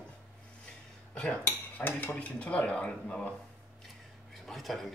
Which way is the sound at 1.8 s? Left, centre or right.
Left.